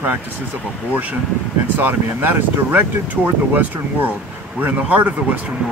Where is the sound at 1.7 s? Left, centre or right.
Right.